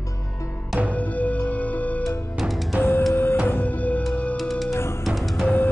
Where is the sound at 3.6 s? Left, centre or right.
Left.